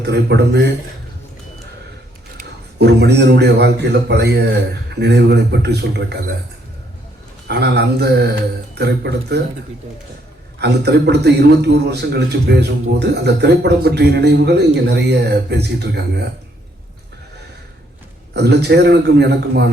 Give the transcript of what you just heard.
திரைப்படமே ஒரு மனிதனுடைய வாழ்க்கையில் பழைய நினைவுகளை பற்றி சொல்கிற கதை. ஆனால் அந்த திரைப்படத்தை 21 வருஷம் கழித்து பேசும்போது அந்த திரைப்படம் பற்றிய நினைவுகள் இங்கே நிறைய பேசிகிட்டு இருக்காங்க. அதில் சேரனுக்கும் எனக்குமான